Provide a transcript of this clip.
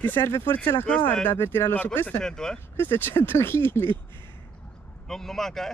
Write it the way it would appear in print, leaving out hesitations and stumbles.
Ti serve forse la corda per tirarlo su? Questo è 100, eh? Questo è 100 kg. Non manca, eh?